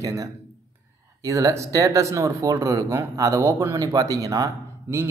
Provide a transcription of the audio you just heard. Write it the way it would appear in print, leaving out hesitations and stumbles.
இதில் ஸ்டேட்டஸ்னு ஒரு ஃபோல்டர் இருக்கும். அதை ஓப்பன் பண்ணி பார்த்தீங்கன்னா நீங்கள்